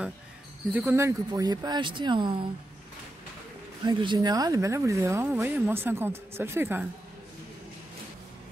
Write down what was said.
Des décos de Noël que vous pourriez pas acheter en règle générale, et ben là vous les avez vraiment, vous voyez, moins 50. Ça le fait quand même.